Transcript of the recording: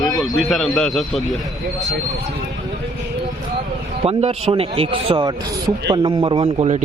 બિલકુલ બિસારા 10 સસ્તો દે. 1561, super number 1 quality.